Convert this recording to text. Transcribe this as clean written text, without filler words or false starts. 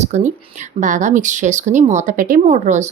బాగా మిక్స్ చేసుకుని మూత పెట్టి 3 రోజులు.